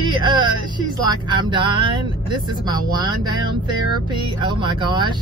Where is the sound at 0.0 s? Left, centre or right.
Centre.